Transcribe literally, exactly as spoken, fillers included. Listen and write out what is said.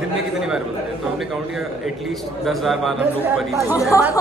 दिन में कितनी बार बोलते हैं? तो हमने काउंट किया, एटलीस्ट दस हज़ार बार हम लोग परी बोलते हैं।